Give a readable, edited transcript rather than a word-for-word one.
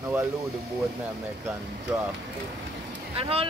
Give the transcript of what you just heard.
Now I load the board me I make and draw. And how